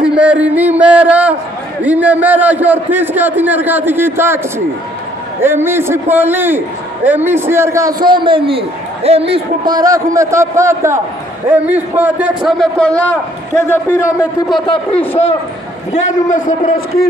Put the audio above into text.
Σημερινή μέρα είναι μέρα γιορτής για την εργατική τάξη. Εμείς οι πολλοί, εμείς οι εργαζόμενοι, εμείς που παράγουμε τα πάντα, εμείς που αντέξαμε πολλά και δεν πήραμε τίποτα πίσω, βγαίνουμε στο προσκήνιο.